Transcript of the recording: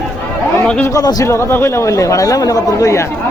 আমার কিছু কথা ছিল, কথা কইলাম বললে বাড়াইলাম মানে কত কইয়া।